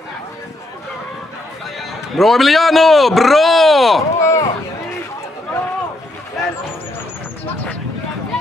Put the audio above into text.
Bra Emiliano! Bra!